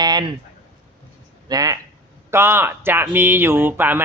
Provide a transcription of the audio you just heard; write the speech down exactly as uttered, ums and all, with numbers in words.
น นะ ก็จะมีอยู่ประมาณ